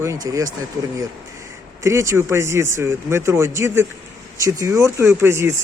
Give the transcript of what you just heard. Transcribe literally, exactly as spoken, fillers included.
Интересный турнир. Третью позицию Дмитро Дидик, четвертую позицию.